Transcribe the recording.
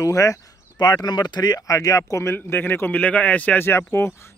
2 है, part number 3 आगे आपको देखने को मिलेगा। ऐसे ऐसे आपको।